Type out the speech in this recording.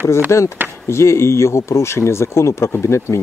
Президент, є і його порушення закону про Кабінет міністрів.